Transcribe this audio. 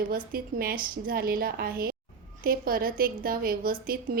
व्यवस्थित मॅश झालेलं आहे. ते परत एकदा व्यवस्थित.